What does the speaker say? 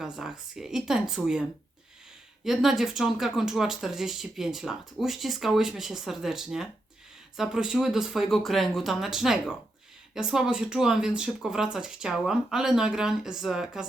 Kazachskie i tańcuję. Jedna dziewczątka kończyła 45 lat. Uściskałyśmy się serdecznie. Zaprosiły do swojego kręgu tanecznego. Ja słabo się czułam, więc szybko wracać chciałam, ale nagrań z